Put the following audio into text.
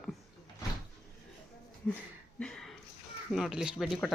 ನೋಡ್ರಿ ಇಷ್ಟು ಬೆಣ್ಣೆ ಕೊಟ್ಟ.